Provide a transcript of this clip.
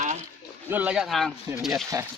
ย่นระยะทาง ระยะทาง